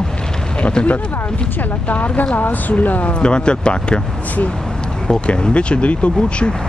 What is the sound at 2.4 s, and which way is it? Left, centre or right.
Speech, left.